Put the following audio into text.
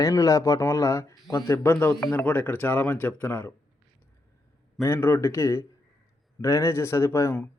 డ్రైన్లు లేకపోవటం వల్ల కొంత ఇబ్బంది అవుతుందని కూడా ఇక్కడ చాలామంది చెప్తున్నారు. మెయిన్ రోడ్డుకి డ్రైనేజీ సదుపాయం.